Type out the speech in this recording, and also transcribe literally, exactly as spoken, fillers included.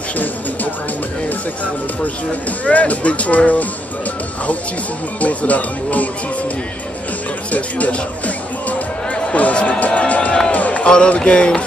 Chance to beat Oklahoma and Texas in their first year in the Big twelve. I hope T C U pulls it out. I'm gonna roll with T C U. Upset special. Who else we got? All the other games.